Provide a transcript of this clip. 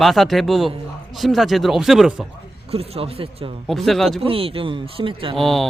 마사대부 심사 제도를 없애버렸어. 그렇죠, 없앴죠. 없애가지고? 폭풍이 좀 심했잖아요.